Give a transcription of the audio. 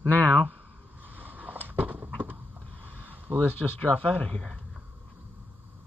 Now, will this just drop out of here?